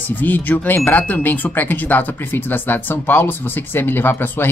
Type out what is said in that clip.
Vídeo. Lembrar também que sou pré-candidato a prefeito da cidade de São Paulo. Se você quiser me levar para sua